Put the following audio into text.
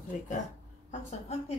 그러니까 항상 황태리.